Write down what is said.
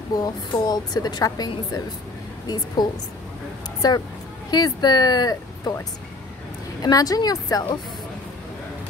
Will fall to the trappings of these pulls. So here's the thought. Imagine yourself.